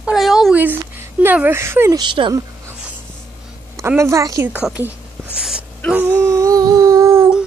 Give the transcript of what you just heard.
But I always never finish them. I'm a vacuum cookie.